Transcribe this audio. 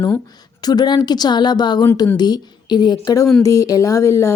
చూడడానికి చాలా బాగుంటుంది. ఇది ఎక్కడ ఉంది, ఎలా వెళ్ళాలి?